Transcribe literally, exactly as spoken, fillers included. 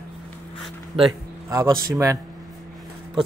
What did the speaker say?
Đây, à, con Siemens. Con.